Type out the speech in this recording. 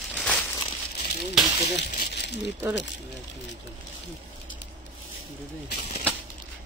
ভিতরে। ভিতরে।